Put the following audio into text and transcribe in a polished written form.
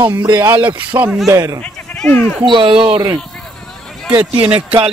Nombre Alexander, un jugador que tiene calidad.